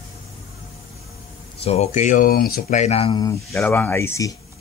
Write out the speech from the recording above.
So okay yung supply ng dalawang IC.